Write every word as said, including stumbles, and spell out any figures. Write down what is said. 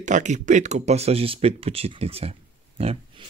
Takih petkov pa so že spet počitnice. Ne.